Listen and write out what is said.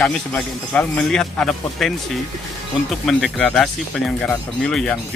Kami sebagai intelektual melihat ada potensi untuk mendegradasi penyelenggaraan pemilu yang